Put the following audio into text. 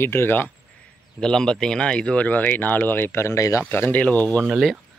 இருக்கோம். இதெல்லாம் பார்த்திங்கன்னா இது ஒரு வகை, 4 வகை பிரண்டை தான். பிரண்டையில் ஒவ்வொன்றுலேயும்.